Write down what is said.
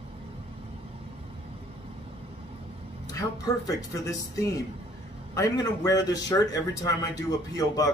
How perfect for this theme. I'm gonna wear this shirt every time I do a P.O. Box.